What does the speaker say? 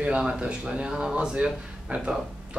Félelmetes legyen, hanem azért, mert a